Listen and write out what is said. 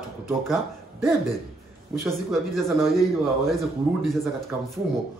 Kutoka Durban. Mwisho wa siku inabidi sasa na wenyewe ili waweze kurudi sasa katika mfumo.